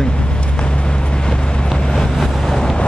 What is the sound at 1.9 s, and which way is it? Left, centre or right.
Vehicle, centre.